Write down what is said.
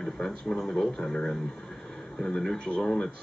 Defenseman and the goaltender, and in the neutral zone, it's